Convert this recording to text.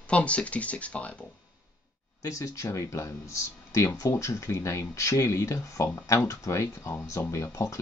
From 66 Fireball. This is Cherry Blows, the unfortunately named cheerleader from Outbreak, our zombie apocalypse.